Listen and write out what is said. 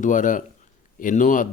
ద్వారా ఎన్నో.